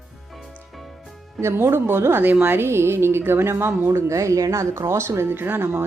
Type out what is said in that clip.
இதை மூடும்போதும் அதே மாதிரி நீங்கள் கவனமாக மூடுங்க. இல்லைன்னா அது க்ராஸ் விழுந்துட்டுனா நம்ம.